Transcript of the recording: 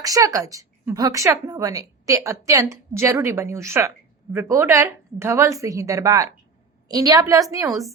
રક્ષક જ ભક્ષક ન બને તે અત્યંત જરૂરી બન્યું છે. Reporter Dhavalsinh Darbar, India plus news.